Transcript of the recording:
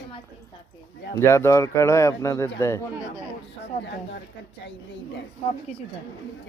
যা দরকার হয় আপনাদের দেয়। সব দেয়, সব কিছু দেয়।